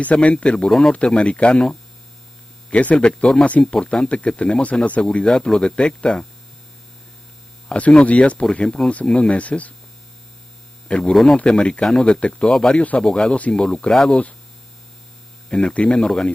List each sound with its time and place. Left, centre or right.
0.0 s speech: left
0.7 s speech: centre
0.9 s speech: centre
2.7 s speech: left
7.6 s speech: centre
10.9 s speech: centre
15.5 s speech: centre